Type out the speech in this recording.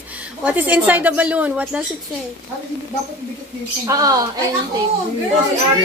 What is inside the balloon? What does it say? Dapat idikit dito. Oo, ayun yung tape.